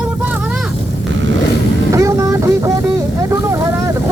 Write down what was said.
คุณป้าคณะ ทีมงาน TKD Enduro Thailand.